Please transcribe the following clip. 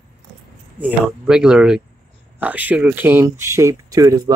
You know, regular sugar cane shape to it as well.